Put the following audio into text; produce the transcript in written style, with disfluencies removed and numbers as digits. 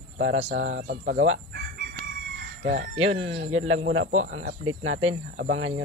Para sa pagpagawa. Kaya yun lang muna po ang update natin. Abangan nyo.